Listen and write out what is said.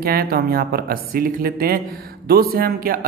है तो हम यहाँ पर 80 लिख लेते हैं। 2 से हम क्या